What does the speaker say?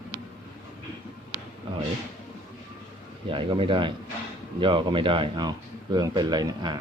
เอา ขยายก็ไม่ได้ ย่อก็ไม่ได้ เอาเครื่องเป็นอะไรเนี่ย